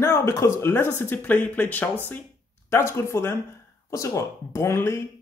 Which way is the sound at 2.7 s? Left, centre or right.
Left.